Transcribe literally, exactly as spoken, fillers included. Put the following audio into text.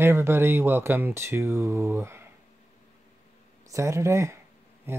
Hey everybody, welcome to Saturday? Yeah,